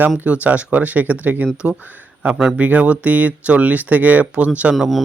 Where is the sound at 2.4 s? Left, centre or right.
Right.